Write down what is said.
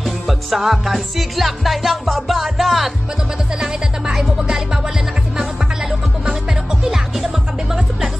Bagsakan, si Gloc-9 ang babanat. Bato-bato sa langit at tamaay mo, wag galit, bawal na nakasimangot, baka lalo kang pumangit, pero okay lang, di naman kami mga suplado.